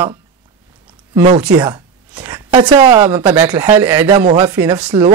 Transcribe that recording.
موتها. أتى من طبيعة الحال إعدامها في نفس الوقت.